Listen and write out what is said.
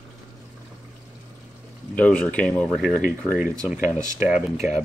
Dozer came over here. He created some kind of stabbing cabin.